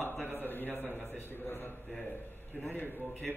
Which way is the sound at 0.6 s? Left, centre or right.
Right.